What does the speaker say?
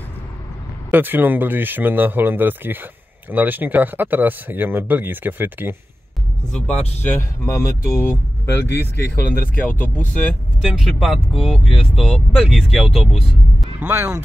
Przed chwilą byliśmy na holenderskich naleśnikach, a teraz jemy belgijskie frytki. Zobaczcie, mamy tu belgijskie i holenderskie autobusy. W tym przypadku jest to belgijski autobus. Mają